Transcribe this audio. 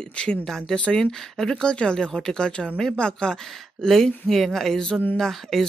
Thin dan te sawiin agriculture leh horticulture mai bakah lei nghenga eizawnna.